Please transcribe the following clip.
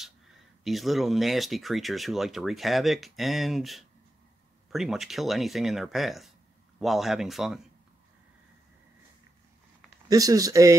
These little nasty creatures who like to wreak havoc and pretty much kill anything in their path while having fun. This is a